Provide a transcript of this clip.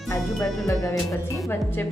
આજુબાજુ લગાવ્યા પછી વચ્ચે.